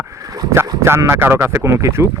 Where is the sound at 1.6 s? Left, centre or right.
Right.